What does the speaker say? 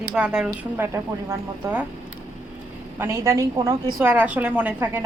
দিব আদা রসুন বাটা পরিমাণ মতো। মানে ইদানিং কোনো কিছু আর আসলে মনে থাকে।